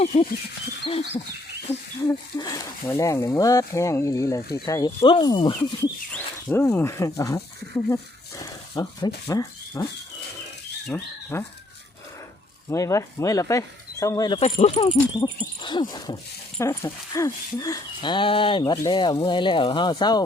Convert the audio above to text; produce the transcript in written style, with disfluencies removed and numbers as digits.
มื้อแลงนี่เมิดแฮงอีหลีเลยพริกไทย อุ้ม อุ้ม เอา เอา เฮ้ย มา มา มา มา เมื่อยไป เมื่อยแล้วไป เซาเมื่อยแล้วไป อ้าย หมดแล้ว เมื่อยแล้ว เฮาเซา